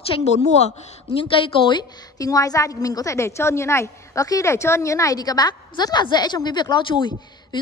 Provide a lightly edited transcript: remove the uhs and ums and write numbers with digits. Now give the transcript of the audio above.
Tranh bốn mùa, những cây cối. Thì ngoài ra thì mình có thể để trơn như này. Và khi để trơn như này thì các bác rất là dễ trong cái việc lau chùi. Ví